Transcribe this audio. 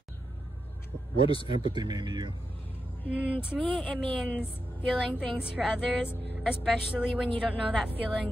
What does empathy mean to you? To me, it means feeling things for others, especially when you don't know that feeling.